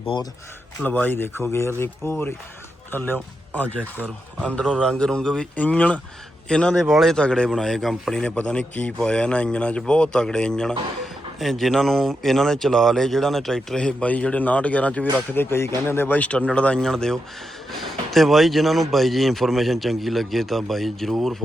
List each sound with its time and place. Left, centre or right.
0.9 s speech: left; by 5.5 s centre
5.5 s speech: left
6.7 s a man's voice: centre
8.2 s speech: centre
11.3 s speech: centre; by 15.0 s left
15.3 s speech: left
16.1 s a man's voice: left; by 21.3 s centre